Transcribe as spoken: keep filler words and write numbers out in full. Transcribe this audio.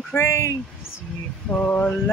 Crazy for love.